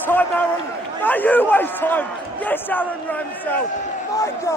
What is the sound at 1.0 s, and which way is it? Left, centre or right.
A man's voice, centre.